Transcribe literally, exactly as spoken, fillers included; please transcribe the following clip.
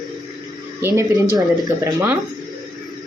எண்ணெய் பிரிஞ்சு வந்ததுக்கப்புறமா.